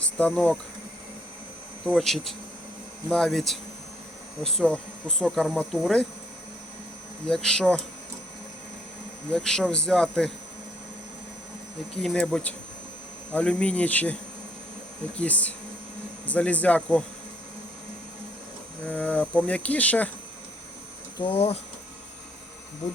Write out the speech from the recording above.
Станок точить навіть ось кусок арматури. Якщо взяти який-небудь алюміній чи якийсь залізяку пом'якіше, то буде.